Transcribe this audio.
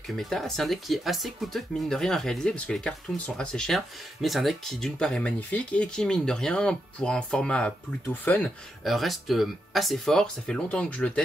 Méta. C'est un deck qui est assez coûteux, mine de rien, à réaliser parce que les cartes Toon sont assez chères, mais c'est un deck qui d'une part est magnifique et qui, mine de rien, pour un format plutôt fun, reste assez fort. Ça fait longtemps que je le teste.